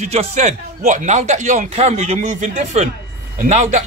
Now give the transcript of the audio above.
You just said, what, now that you're on camera, you're moving different. And now that